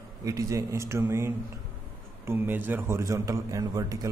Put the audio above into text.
It is an instrument to measure horizontal and vertical.